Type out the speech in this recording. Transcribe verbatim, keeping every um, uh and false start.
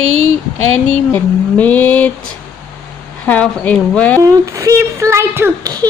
Any meat have a well She fly to.